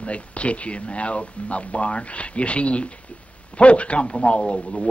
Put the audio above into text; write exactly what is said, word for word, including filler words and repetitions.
The kitchen, out in the barn. You see, folks come from all over the world.